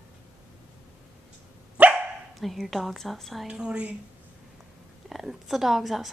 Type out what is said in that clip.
I hear dogs outside. Tony. It's the dogs outside.